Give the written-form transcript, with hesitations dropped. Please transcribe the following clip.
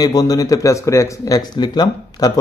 এই বন্ধনীতে প্রেস করে এক্স এক্স লিখলাম। তারপর।